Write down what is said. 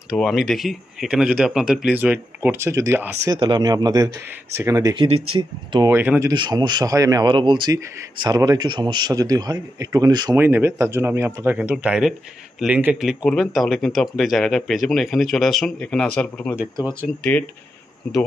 তো আমি দেখি এখানে যদি আপনাদের প্লিজ ওয়েট করছে, যদি আসে তাহলে আমি আপনাদের সেখানে দেখিয়ে দিচ্ছি। তো এখানে যদি সমস্যা হয়, আমি আবারও বলছি, সার্ভারে একটু সমস্যা যদি হয় একটুখানি সময় নেবে, তার জন্য আমি আপনারা কিন্তু ডাইরেক্ট লিঙ্কে ক্লিক করবেন, তাহলে কিন্তু আপনারা এই জায়গাটা পেয়ে যাবেন। এখানে চলে আসুন। এখানে আসার পর আপনারা দেখতে পাচ্ছেন টেট।